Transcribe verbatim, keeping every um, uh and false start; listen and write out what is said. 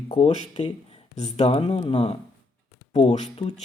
Кошти здано на пошту.